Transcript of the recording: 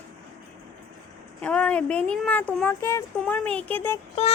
এবার বেনির মা, তোমাকে তোমার মেয়েকে দেখলাম।